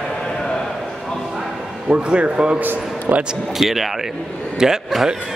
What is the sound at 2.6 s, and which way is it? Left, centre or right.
Speech, right.